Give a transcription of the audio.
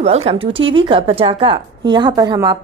Welcome to TV का पटाखा। यहाँ पर हम।